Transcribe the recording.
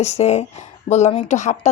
বললাম একটু হাতটা।